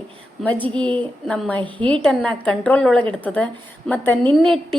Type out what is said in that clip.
ಮಜ್ಜಿಗೆ ನಮ್ಮ ಹೀಟನ್ನು ಕಂಟ್ರೋಲ್ ಒಳಗೆ ಇಡ್ತದೆ. ಮತ್ತು ನಿನ್ನೆ ಟೀ.